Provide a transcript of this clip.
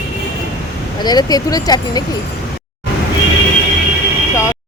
আচ্ছা, এটা তেঁতুলের চাটনি নাকি? সব।